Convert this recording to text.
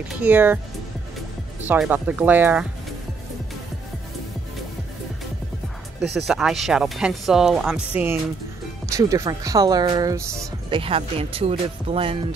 Here. Sorry about the glare. This is the eyeshadow pencil. I'm seeing two different colors. They have the Intuitive Blend.